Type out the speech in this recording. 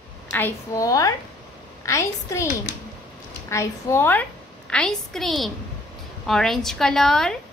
I for ice cream. I for ice cream. Orange color.